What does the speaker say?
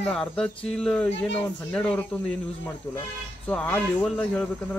ಅರ್ಧ ಚೀಲ ಏನು ಒಂದು 12 61 ಏನು ಯೂಸ್ ಮಾಡ್ತೀವಲ್ಲ, ಸೊ ಆ ಲೆವೆಲ್ದಾಗ ಹೇಳ್ಬೇಕಂದ್ರೆ.